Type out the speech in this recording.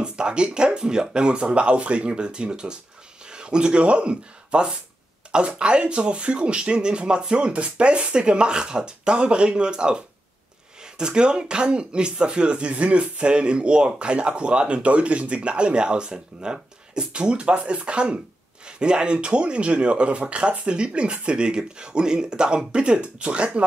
Dagegen kämpfen wir, wenn wir uns darüber aufregen über den Tinnitus. Unser Gehirn, was aus allen zur Verfügung stehenden Informationen das Beste gemacht hat, darüber regen wir uns auf. Das Gehirn kann nichts dafür, dass die Sinneszellen im Ohr keine akkuraten und deutlichen Signale mehr aussenden. Ne? Es tut, was es kann. Wenn ihr einen Toningenieur eure verkratzte Lieblings-CD gibt und ihn darum bittet, zu retten,